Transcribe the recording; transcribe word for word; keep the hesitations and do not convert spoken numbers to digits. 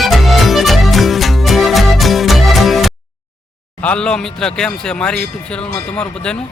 હાલો મિત્ર, કેમ છે? મારી યુટ્યુબ ચેનલમાં તમારું બધાનું.